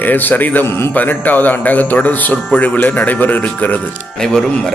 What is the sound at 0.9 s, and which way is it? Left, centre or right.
Speech, left.